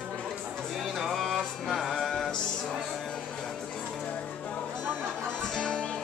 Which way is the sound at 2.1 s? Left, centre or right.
Centre.